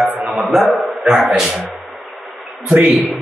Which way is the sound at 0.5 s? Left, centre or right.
Centre.